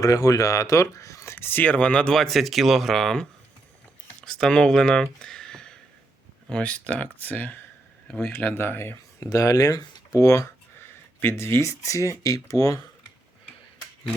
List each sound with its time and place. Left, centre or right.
0.0 s speech: left; by 2.1 s centre
2.1 s speech: centre
4.3 s speech: centre; by 7.6 s left
8.0 s speech: centre
8.4 s speech: left
9.2 s speech: left
11.2 s speech: left